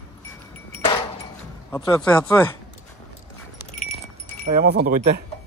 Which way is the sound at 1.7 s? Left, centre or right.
Centre.